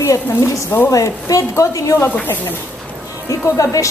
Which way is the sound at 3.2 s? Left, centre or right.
Left.